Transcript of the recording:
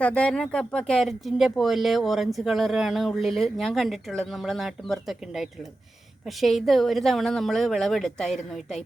സാധാരണ കപ്പ ക്യാരറ്റിന്റെ പോലെ ഓറഞ്ച് കളറാണ് ഉള്ളിൽ ഞാൻ കണ്ടിട്ടുള്ളത്, നമ്മുടെ നാട്ടിൻ പുറത്തൊക്കെ ഉണ്ടായിട്ടുള്ളത്. പക്ഷേ ഇത് ഒരു തവണ നമ്മൾ വിളവെടുത്തായിരുന്നു കേട്ടോ.